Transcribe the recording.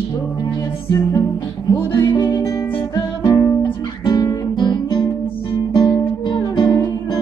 Что я с этого буду иметь, того тебе не понять.